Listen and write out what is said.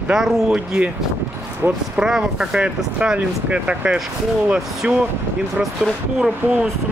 Дороги. Вот справа какая-то сталинская такая школа. Все, инфраструктура полностью.